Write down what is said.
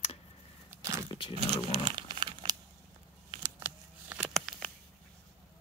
I'll get you another one.